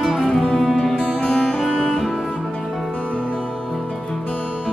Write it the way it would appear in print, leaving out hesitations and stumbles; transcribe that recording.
(no speech)